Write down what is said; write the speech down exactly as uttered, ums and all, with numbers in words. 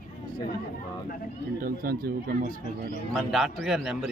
Quintal సంచి ఊకే మోసుకోపోయడం. మన డాక్టర్ గారి నెంబర్.